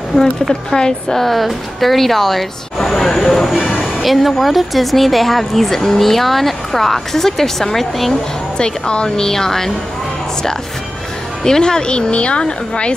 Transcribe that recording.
Going for the price of $30. In the world of Disney, they have these neon Crocs. It's like their summer thing. It's like all neon stuff. They even have a neon visor.